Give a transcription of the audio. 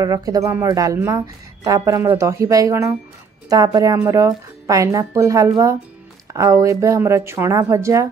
ରଖିଦେବା ଆମର ଡାଲମା, ତାପରେ ଆମର ଦହି ବାଇଗଣ, ତାପରେ ଆମର ପାଇନାପଲ୍ ହାଲୱା, ଆଉ ଏବେ ଆମର ଛଣା ଭଜା।